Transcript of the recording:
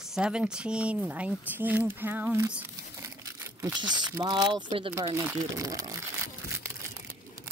17, 19 pounds, which is small for the Bernedoodle world.